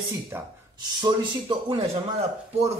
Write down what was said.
Cita. Solicito una llamada, por